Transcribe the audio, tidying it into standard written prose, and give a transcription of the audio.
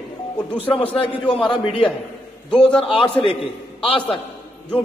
और दूसरा मसला है कि जो हमारा मीडिया है, 2008 से लेके आज तक जो